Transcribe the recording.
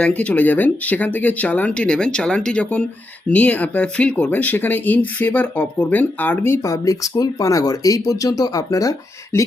ব্যাংকে চলে যাবেন, সেখান থেকে চালানটি নেবেন। চালানটি যখন নিয়ে আপনারা ফিল করবেন, সেখানে in favour of করবেন army public school Panagarh, এই পর্যন্ত আপনারা।